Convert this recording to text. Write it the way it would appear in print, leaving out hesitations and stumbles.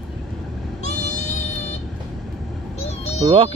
Rock.